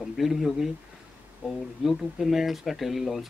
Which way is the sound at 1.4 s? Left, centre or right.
Centre.